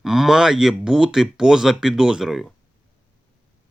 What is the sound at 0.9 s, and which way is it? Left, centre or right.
Speech, right.